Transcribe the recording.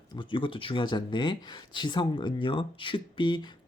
뭐 이것도 중요하지 않네. 지성은요, should be.